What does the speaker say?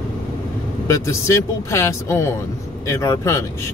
But the simple pass on and are punished.